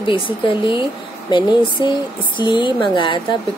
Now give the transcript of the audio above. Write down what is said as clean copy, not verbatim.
Basically मैंने इसे इसलिए मंगाया था।